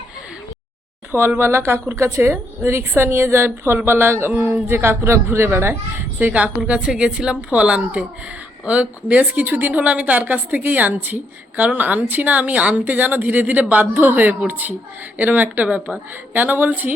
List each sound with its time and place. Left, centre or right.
1.4 s a woman's voice: right
6.1 s a woman's voice: right